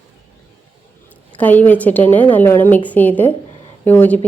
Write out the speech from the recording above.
കൈ വെച്ചിട്ട് തന്നെ നല്ലോണം മിക്സ് ചെയ്ത്.